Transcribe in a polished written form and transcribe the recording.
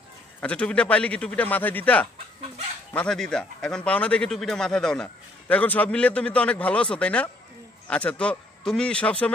আচ্ছা, টুপিটা পাইলে কি টুপিটা মাথায় দিতা? মাথায় দিতা। এখন পাও না দেখে টুপিটা মাথায় দাও না। তো এখন সব মিলিয়ে তুমি তো অনেক ভালো আছো, তাই না? আচ্ছা, তো তুমি সবসময়।